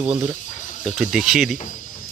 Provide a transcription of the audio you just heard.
বন্ধুরা, তো একটু দেখিয়ে দিই।